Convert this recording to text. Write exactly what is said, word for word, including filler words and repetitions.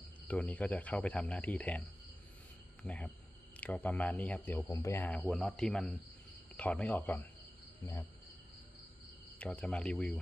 ตัวนี้ก็จะเข้าไปทำหน้าที่แทน นะครับ ก็ประมาณนี้ครับ เดี๋ยวผมไปหาหัวน็อตที่มัน ถอดไม่ออกก่อน นะครับ ก็จะมารีวิว